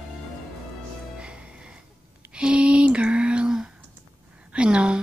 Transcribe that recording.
Hey girl. I know.